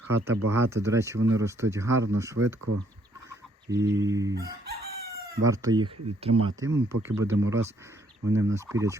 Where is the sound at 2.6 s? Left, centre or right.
Right.